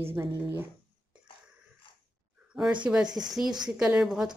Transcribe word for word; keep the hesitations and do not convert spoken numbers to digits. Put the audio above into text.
बनी हुई है। और उसके बाद इसकी स्लीव्स के कलर बहुत।